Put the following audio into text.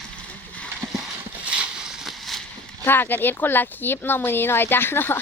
พากันเอ็ดคนละคลิปเนาะมื้อนี้หน่อยจ้าเนาะ.